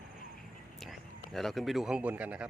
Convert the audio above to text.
เดี๋ยวเราขึ้นไปดูข้างบนกันนะครับ